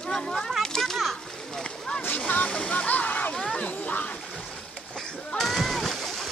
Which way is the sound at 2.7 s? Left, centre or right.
Left.